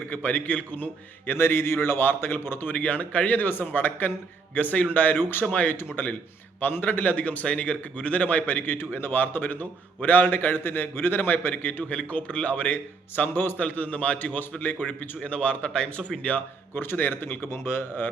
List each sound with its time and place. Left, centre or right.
0.1 s a man's voice: left
1.3 s a man's voice: left
2.7 s a man's voice: left
7.1 s a man's voice: left
11.9 s a man's voice: left
13.6 s speech: left
16.3 s a man's voice: left